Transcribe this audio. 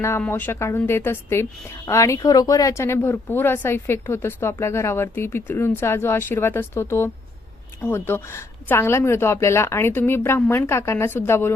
अमावस्या काढून देत असते आणि खरोखर याच्याने भरपूर असा इफेक्ट होत असतो आपल्या घरावरती. पितृंचा जो आशीर्वाद असतो तो होतो, चांगला मिळतो आपल्याला. आणि तुम्ही ब्राह्मण काकांना सुद्धा बोलून.